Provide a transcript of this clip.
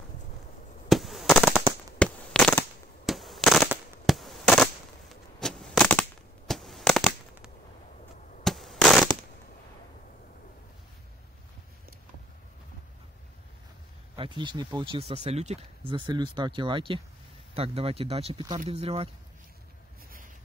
Отличный получился салютик. За салют ставьте лайки. Так, давайте дальше петарды взрывать.